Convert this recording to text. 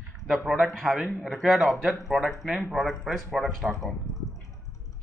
The product having required object, product name, product price, product stock count.